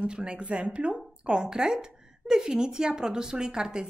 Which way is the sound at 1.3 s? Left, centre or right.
Centre.